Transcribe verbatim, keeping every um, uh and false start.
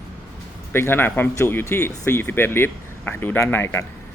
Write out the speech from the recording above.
เป็นขนาดความจุอยู่ที่ สี่สิบเอ็ด ลิตร อ่ะดูด้านในกัน